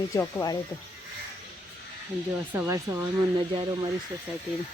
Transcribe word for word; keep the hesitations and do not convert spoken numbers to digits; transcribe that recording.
ચોક વાળે તો. જો સવાર સવારમાં નજારો મારી સોસાયટીનો.